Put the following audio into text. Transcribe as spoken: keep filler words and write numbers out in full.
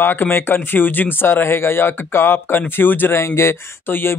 में कंफ्यूजिंग सा रहेगा या आप कंफ्यूज रहेंगे, तो ये।